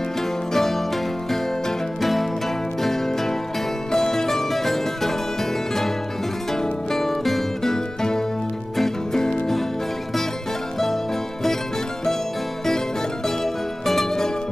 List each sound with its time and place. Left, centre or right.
0.5 s music: centre
2.0 s music: centre
13.4 s music: centre